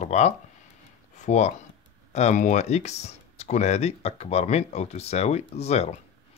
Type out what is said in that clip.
4 fois 1 moins x، تكون هذه أكبر من أو تساوي 0.